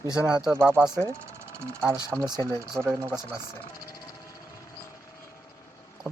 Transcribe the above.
পিছনে হয়তো বাপ আছে আর সামনে ছেলে জোরে নৌকা চালাচ্ছে।